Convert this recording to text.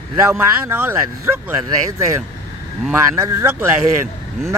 Rau má nó là rất là rẻ tiền mà nó rất là hiền.